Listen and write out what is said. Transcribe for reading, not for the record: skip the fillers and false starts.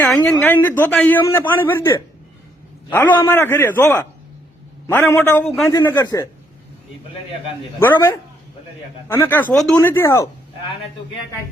અહીંયા ગાય નથી ધોતા, એ અમને પાણી ભરી દે. હાલો અમારા ઘરે જોવા. મારા મોટા બાપુ ગાંધીનગર છે. બરોબર, અમે કઈ સોદું નથી હાવ. આને તું કે.